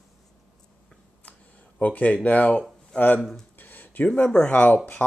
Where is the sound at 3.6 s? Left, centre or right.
Left.